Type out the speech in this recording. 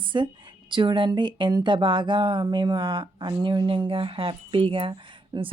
చూడండి ఎంత బాగా మేము అన్యోన్యంగా హ్యాపీగా.